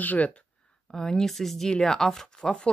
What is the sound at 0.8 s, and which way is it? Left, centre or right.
Speech, centre.